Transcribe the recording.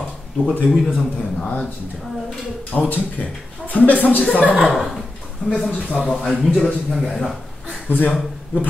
녹화되고 있는 상태야. 아, 진짜. 아우, 창피해. 334번 봐봐. 334번. 아니, 문제가 창피한 게 아니라 보세요. 이거.